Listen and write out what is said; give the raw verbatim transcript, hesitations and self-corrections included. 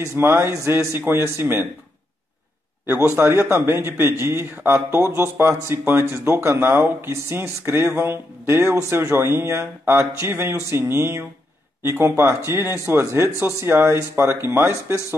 Mais esse conhecimento. Eu gostaria também de pedir a todos os participantes do canal que se inscrevam, dê o seu joinha, ativem o sininho e compartilhem suas redes sociais para que mais pessoas